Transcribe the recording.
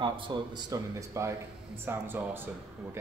Absolutely stunning, this bike, and sounds awesome. We'll get